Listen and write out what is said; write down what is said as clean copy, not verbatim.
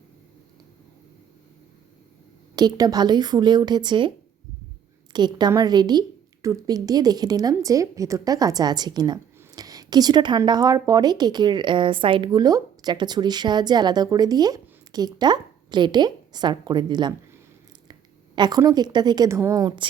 কেকটা ভালোই ফুলে উঠেছে। কেকটা আমার রেডি। টুথপিক দিয়ে দেখে নিলাম যে ভেতরটা কাঁচা আছে কিনা। কিছুটা ঠান্ডা হওয়ার পরে কেকের সাইডগুলো একটা ছুরির সাহায্যে আলাদা করে দিয়ে কেকটা প্লেটে সার্ভ করে দিলাম। এখনও কেকটা থেকে ধোঁয়া উঠছে।